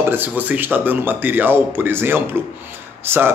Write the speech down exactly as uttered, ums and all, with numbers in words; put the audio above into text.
Se você está dando material, por exemplo, sabe?